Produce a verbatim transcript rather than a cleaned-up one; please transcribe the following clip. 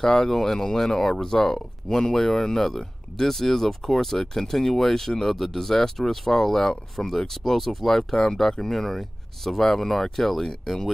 Chicago and Atlanta are resolved, one way or another. This is, of course, a continuation of the disastrous fallout from the explosive Lifetime documentary Surviving R. Kelly, in which